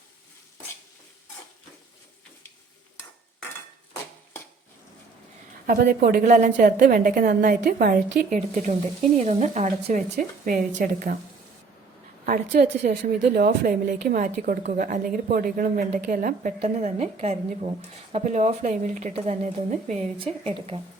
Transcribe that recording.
അപ്പോൾ ഈ പൊടികളെല്ലാം ചേർത്ത് വെണ്ടയ്ക്ക നന്നായിട്ട് വഴറ്റി എടുത്തിട്ടുണ്ട്. ഇനി ഇതൊന്ന് അടച്ചു വെച്ച് വേവിച്ചെടുക്കാം. അടച്ചു വെച്ച ശേഷം ഇത് ലോ ഫ്ലെയിമിലേക്ക് മാറ്റി കൊടുക്കുക. അല്ലെങ്കിൽ പൊടികളും വെണ്ടയ്ക്കയെല്ലാം പെട്ടെന്ന് തന്നെ കരിഞ്ഞു പോകും. അപ്പോൾ ലോ ഫ്ലെയിമിലിട്ടിട്ട് തന്നെ ഇതൊന്ന് വേവിച്ച് എടുക്കാം.